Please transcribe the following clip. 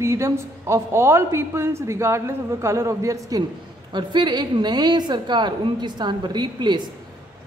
Freedoms of all peoples regardless of the colour of their skin. और फिर एक नए सरकार उनके स्थान पर रिप्लेस।